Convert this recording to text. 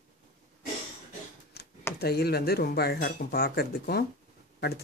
தையல் வந்து ரொம்ப அழகாக இருக்கும் பார்க்குறதுக்கும். அடுத்து.